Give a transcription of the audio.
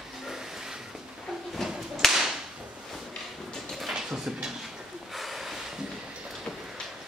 Ça c'est bon.